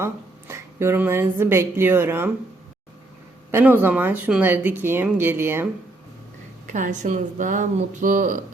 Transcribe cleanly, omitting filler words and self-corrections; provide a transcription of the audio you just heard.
Yorumlarınızı bekliyorum. Ben o zaman şunları dikeyim, geleyim. Karşınızda mutlu.